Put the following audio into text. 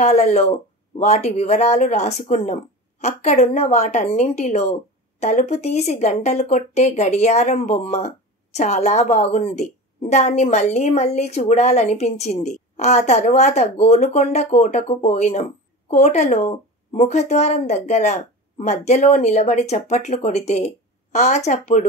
లలో వాటి వివరాలు రాసుకున్నాం. అక్కడున్న వాటన్నింటిలో తలుపు తీసి గంటలు కొట్టే గడియారం బొమ్మ చాలా బాగుంది. దాన్ని మళ్ళీ మళ్ళీ చూడాలనిపించింది. ఆ తరువాత గోలుకొండ కోటకు పోయినాం. కోటలో ముఖద్వారం దగ్గర మధ్యలో నిలబడి చప్పట్లు కొడితే ఆ చప్పుడు.